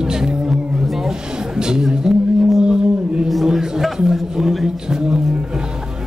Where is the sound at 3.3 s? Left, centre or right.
Centre.